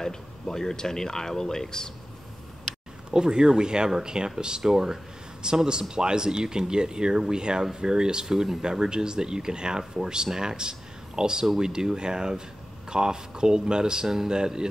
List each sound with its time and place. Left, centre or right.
0.0 s speech: centre
3.1 s speech: right
4.6 s speech: centre
5.4 s speech: right
14.0 s speech: centre